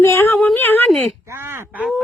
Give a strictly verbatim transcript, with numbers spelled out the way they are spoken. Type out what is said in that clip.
แม่เฮามาเมียเฮานี่ จ้าไป